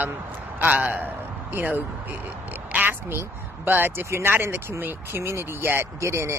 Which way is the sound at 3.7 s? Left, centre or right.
Right.